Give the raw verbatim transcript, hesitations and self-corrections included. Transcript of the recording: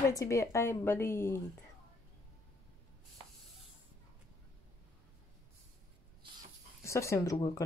Тебе Айболит. Совсем другой.